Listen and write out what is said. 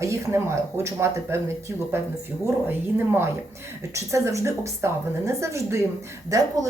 А їх немає. Хочу мати певне тіло, певну фігуру, а її немає. Чи це завжди обставини? Не завжди. Деколи.